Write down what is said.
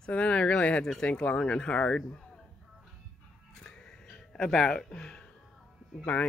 So then I really had to think long and hard about buying.